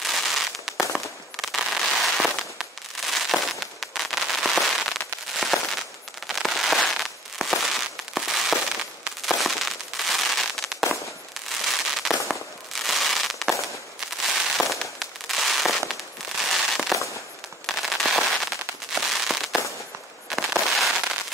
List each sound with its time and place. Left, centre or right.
0.0 s fireworks: centre
5.3 s firecracker: centre
6.2 s fireworks: centre
17.6 s firecracker: centre
18.9 s fireworks: centre